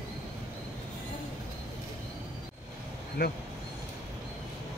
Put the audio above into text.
Hello.